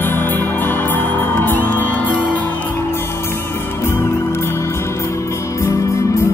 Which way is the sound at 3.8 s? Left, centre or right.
Left.